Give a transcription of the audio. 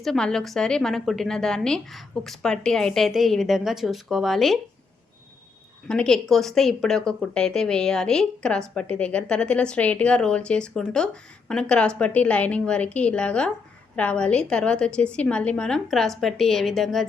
మళ్ళీ ఒకసారి మనం కుట్టిన దాన్ని హుక్స్ పట్టి హైట్ అయితే ఈ విధంగా చూసుకోవాలి. మనకి ఎక్కువ వస్తే ఇప్పుడే ఒక కుట్టు అయితే వేయాలి క్రాస్ పట్టి దగ్గర. తర్వాత ఇలా స్ట్రైట్గా రోల్ చేసుకుంటూ మనం క్రాస్ పట్టి లైనింగ్ వరకు ఇలాగా రావాలి. తర్వాత వచ్చేసి మళ్ళీ మనం క్రాస్ పట్టి ఏ విధంగా.